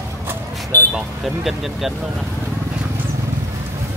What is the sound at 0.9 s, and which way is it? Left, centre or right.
Speech, centre.